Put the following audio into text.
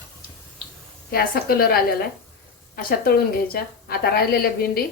हे असा कलर आलेला आहे, अशा तळून घ्यायच्या. आता राहिलेल्या भेंडी.